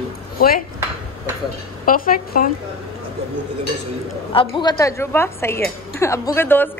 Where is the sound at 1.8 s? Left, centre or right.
Left.